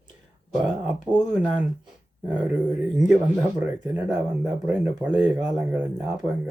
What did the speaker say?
அப்போது நான் ஒரு இங்கே வந்த அப்புறம், கனடா வந்த அப்புறம் இந்த பழைய காலங்களை ஞாபகங்கள்.